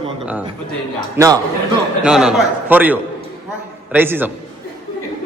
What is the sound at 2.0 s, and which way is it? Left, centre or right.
A man's voice, centre.